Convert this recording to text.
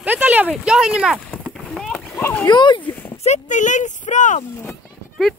Vänta Levi, jag hänger med. Nej. Jo, sätt dig längst fram. Titta.